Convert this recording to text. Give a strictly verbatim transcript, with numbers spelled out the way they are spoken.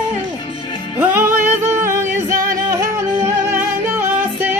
Oh, as long as I know how to love, I know I'll stay.